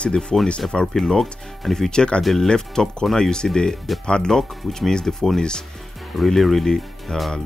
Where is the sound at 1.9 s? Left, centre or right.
Left.